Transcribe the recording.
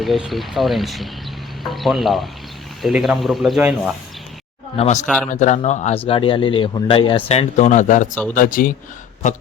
44 84. Phone लावा, Telegram ग्रुपला join व्हा. नमस्कार मित्रांनो, आज गाडी आलेली आहे हुंडाई ॲसेंट 2014ची. फक्त.